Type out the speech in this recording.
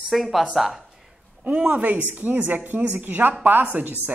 Sem passar. 1 vezes 15 é 15 que já passa de 7.